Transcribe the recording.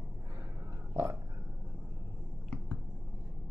All right.